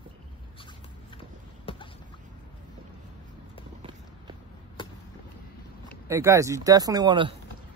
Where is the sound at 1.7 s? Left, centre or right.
Centre.